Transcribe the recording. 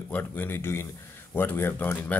What when we do in what we have done in math.